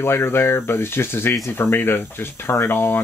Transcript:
Regulator there, but it's just as easy for me to just turn it on.